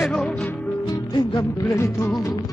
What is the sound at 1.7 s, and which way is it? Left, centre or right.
Music, left.